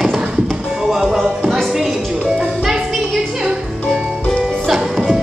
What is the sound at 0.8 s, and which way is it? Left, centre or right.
Music, centre.